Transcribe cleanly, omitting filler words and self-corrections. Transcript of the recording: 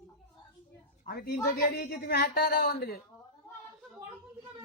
আমি 300 দিয়ে দিয়েছি, তুমি 1000 টাকা দাও ওখান থেকে।